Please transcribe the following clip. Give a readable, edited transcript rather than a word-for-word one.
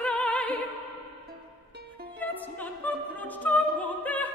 Yet none approach to warm their